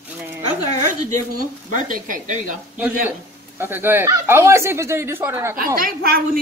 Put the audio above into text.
Okay, here's a different one. Birthday cake. There you go. Use that one. Okay, go ahead. I want to see if it's dirty dishwater or not. Come on. I think probably.